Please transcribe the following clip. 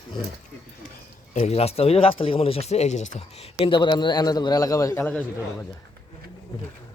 এই রাস্তা, ওই যে রাস্তা লিখে মনে আসছে, এই যে রাস্তা। কিন্তু আবার এনাদের এলাকার ভিতরে ঢোকা যায়।